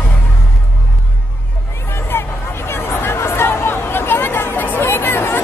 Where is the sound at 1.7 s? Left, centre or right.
Left.